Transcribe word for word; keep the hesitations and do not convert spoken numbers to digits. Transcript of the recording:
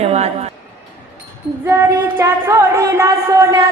धन्यवाद. जरीच्या चोडीला सोन्या.